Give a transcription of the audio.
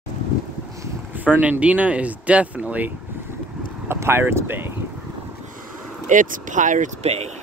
Fernandina is definitely a Pirates Bay. It's Pirates Bay.